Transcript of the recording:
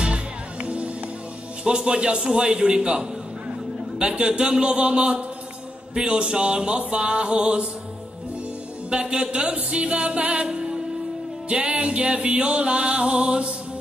És most mondja a Suhai Gyurika. Bekötöm lovamat piros almafához, bekötöm szívemet gyenge violához.